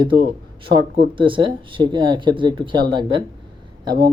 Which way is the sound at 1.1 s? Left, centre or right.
Right.